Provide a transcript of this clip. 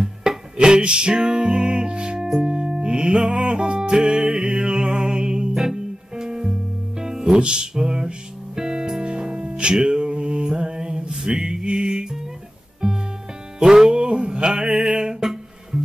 Er sjúk, nátt er long og svart. Gev mær frið, ó Harri.